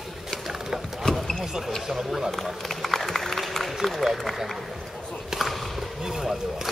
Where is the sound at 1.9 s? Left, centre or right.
Centre.